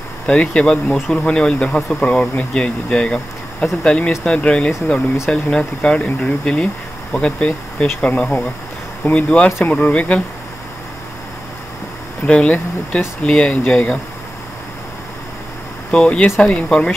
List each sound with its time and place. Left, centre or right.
0.3 s speech: centre
12.3 s speech: centre
15.9 s speech: left